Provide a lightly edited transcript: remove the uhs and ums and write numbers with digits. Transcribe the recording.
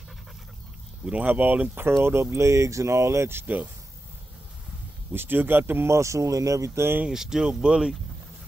We don't have all them curled up legs and all that stuff. We still got the muscle and everything. It's still bully.